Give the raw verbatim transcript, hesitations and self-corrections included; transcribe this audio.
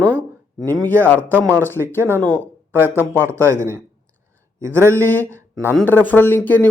ನಿಮಗೆ ಅರ್ಥ ಮಾಡಿಸ್ಲಿಕ್ಕೆ ನಾನು ಪ್ರಯತ್ನ ಪಡ್ತಾ ಇದ್ದೀನಿ. ಇದರಲ್ಲಿ ನನ್ನ ರೆಫರಲ್ ಲಿಂಕೆ ನೀವು.